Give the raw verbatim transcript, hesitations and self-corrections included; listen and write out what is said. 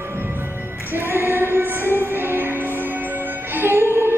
Dancing.